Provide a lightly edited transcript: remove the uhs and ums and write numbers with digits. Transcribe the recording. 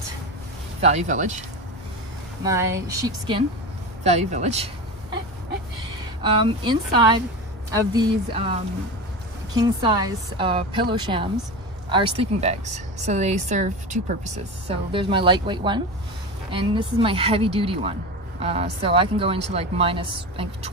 Value Village. My sheepskin, Value Village. Inside of these king size pillow shams are sleeping bags. So they serve two purposes. So there's my lightweight one, and this is my heavy duty one. So I can go into like minus